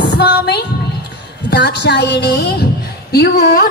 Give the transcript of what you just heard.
ಸ್ವಾಮಿ. ದಾಕ್ಷಾಯಿಣಿ, ಇವು.